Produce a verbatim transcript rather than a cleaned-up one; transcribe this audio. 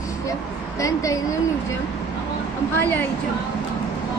Ben dayanamayacağım. Ama hala yiyeceğim.